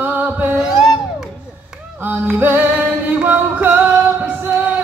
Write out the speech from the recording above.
Ani veni.